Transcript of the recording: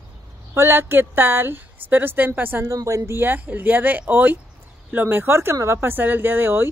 Hola, ¿qué tal? Espero estén pasando un buen día. El día de hoy, lo mejor que me va a pasar el día de hoy.